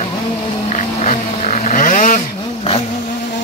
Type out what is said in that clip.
(no speech)